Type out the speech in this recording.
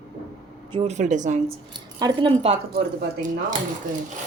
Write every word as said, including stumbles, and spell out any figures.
Beautiful designs. அடுத்து நம்ம பார்க்க போகிறது பார்த்தீங்கன்னா உங்களுக்கு.